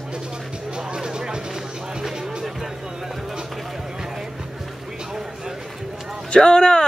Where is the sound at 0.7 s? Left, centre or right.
Right.